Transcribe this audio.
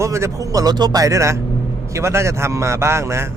ว่ามันจะพุ่งกว่ารถทั่วไปด้วยนะ คิดว่าน่าจะทำมาบ้างนะ